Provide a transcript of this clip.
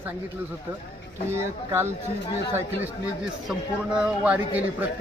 सांगितलंच होतं की कालची जी सायकलिस्टनी जी संपूर्ण वारी केली प्रत्येक.